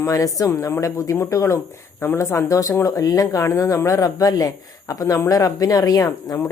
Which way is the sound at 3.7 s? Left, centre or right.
Left.